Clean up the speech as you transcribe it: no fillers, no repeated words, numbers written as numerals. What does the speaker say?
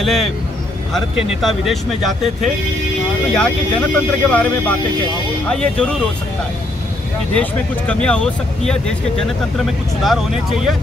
पहले भारत के नेता विदेश में जाते थे तो यहाँ के जनतंत्र के बारे में बातें कहते थे। हाँ, ये जरूर हो सकता है कि देश में कुछ कमियां हो सकती है, देश के जनतंत्र में कुछ सुधार होने चाहिए।